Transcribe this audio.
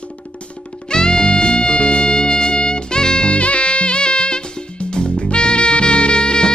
(no speech)